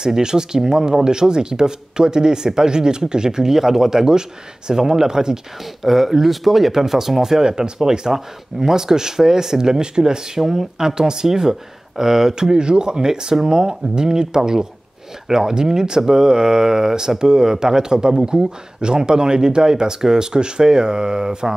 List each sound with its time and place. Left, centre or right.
0.0 s speech: right
5.8 s speech: centre; by 21.5 s right